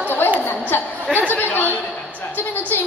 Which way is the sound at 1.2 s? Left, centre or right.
Left.